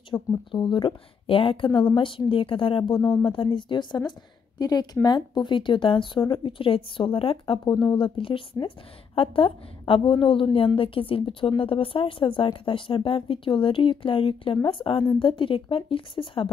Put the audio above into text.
Çok mutlu olurum. Eğer kanalıma şimdiye kadar abone olmadan izliyorsanız direktmen bu videodan sonra ücretsiz olarak abone olabilirsiniz. Hatta abone olun yanındaki zil butonuna da basarsanız arkadaşlar ben videoları yükler yüklemez anında direktmen ilk siz haber